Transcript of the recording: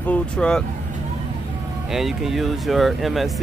Food truck, and you can use your MSC.